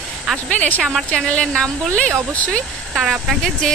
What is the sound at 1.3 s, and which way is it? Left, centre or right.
Speech, left.